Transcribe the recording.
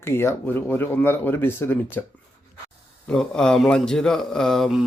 ചെയ്യുക. ഒരു ഒരു ഒന്നര ഒരു വിസിൽ മിച്ചം. നമ്മൾ 5 കിലോ.